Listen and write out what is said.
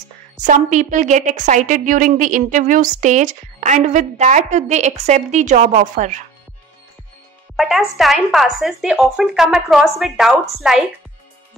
Some people get excited during the interview stage and with that they accept the job offer. But as time passes, they often come across with doubts like,